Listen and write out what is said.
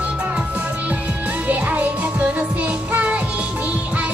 出会えたこの世界に。